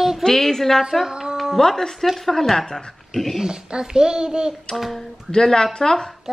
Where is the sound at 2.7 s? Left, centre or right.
Centre.